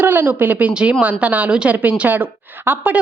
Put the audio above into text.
మిత్రులను పిలిపించి మంతనాలు జరిపించాడు. అప్పటి